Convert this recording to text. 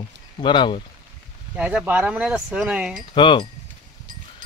बराबर. याचा 12 महिन्याचा सण आहे. हो.